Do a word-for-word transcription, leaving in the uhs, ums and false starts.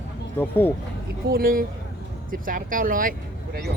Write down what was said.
ตัวผู้ อีกคู่หนึ่งสิบสามเก้าร้อย